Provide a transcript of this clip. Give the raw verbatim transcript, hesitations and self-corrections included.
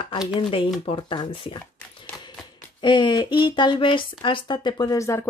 alguien de importancia. Eh, y tal vez hasta te puedes dar